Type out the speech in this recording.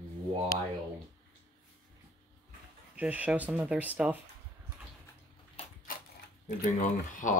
Wild. Just show some of their stuff. They've been going hot.